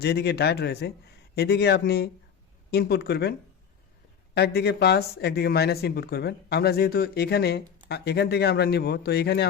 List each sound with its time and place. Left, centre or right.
0.0 s speech: left
4.4 s speech: left